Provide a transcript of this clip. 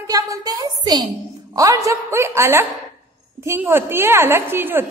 क्या बोलते हैं? सेम। और जब कोई अलग थिंग होती है, अलग चीज होती।